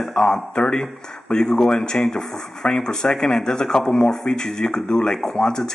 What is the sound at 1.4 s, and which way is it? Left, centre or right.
Speech, centre.